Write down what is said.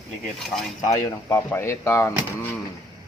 Likit, kain tayo ng papaitan.